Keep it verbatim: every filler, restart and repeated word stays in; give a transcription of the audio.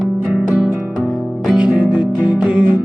Bekle dedi.